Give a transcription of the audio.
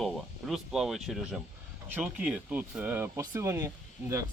Плюс плаваючий режим. Чулки тут посилені, як.